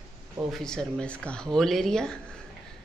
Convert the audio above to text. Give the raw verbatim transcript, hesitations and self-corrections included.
Officer mess का hall area.